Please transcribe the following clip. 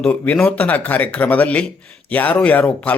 ಒಂದು ವಿನೂತನ ಕಾರ್ಯಕ್ರಮದಲ್ಲಿ ಯಾರು ಯಾರು.